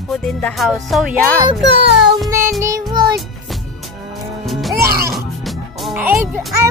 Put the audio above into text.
Food in the house. So yummy. Look how many foods. I